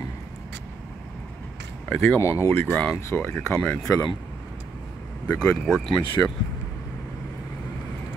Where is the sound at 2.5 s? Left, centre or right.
Left.